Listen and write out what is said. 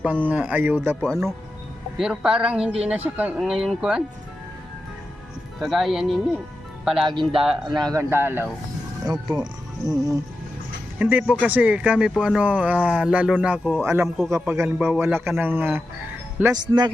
Pang ayuda po ano. Pero parang hindi na siya ngayon kuan. Kagaya ninyo, palaging nagandalaw. Opo. Mm. Hindi po kasi kami po ano, lalo na ako, alam ko kapag halimbawa wala ka ng last na.